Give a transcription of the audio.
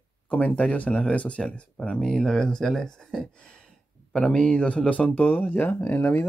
Comentarios en las redes sociales. Para mí las redes sociales, para mí lo son todos ya en la vida.